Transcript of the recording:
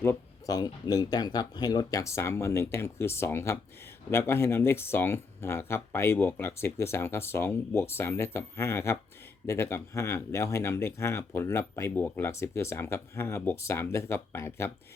ลด2 1แต้มครับให้ลดจาก 3 มา 1 แต้มคือ 2 ครับ แล้วก็ให้นำเลข2ครับไปบวกหลัก 10 คือ 3 ครับ2บวก3ได้กับ5ครับได้เท่ากับ 5 แล้วให้นำเลข 5 ผลลัพธ์ไปบวกหลัก 10 คือ 3 ครับ5บวก3ได้เท่ากับ 8 ครับ